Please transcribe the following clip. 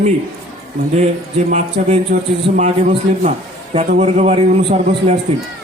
मी म्हणजे जे मागच्या बेंचवरचे जसे मागे बसलेत ना, ते आता वर्गवारीनुसार बसले असतील.